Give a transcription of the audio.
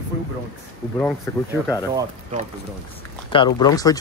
Foi o Bronx. O Bronx, você curtiu, cara? Top, top o Bronx. Cara, o Bronx foi